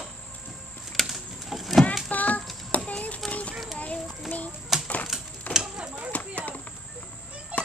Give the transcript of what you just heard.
Grandpa, can you please play with me? Go ahead, Mark.